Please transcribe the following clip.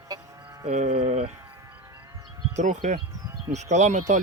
Трохи, ну, шкала металів.